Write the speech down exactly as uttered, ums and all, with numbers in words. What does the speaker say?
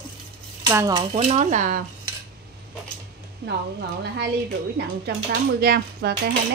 Và ngọn của nó là ngọn ngọn là hai ly rưỡi, nặng một trăm tám mươi gam và cây hai mét.